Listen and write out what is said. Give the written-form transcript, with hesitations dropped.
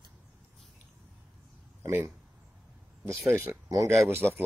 I mean, let's face it, one guy was left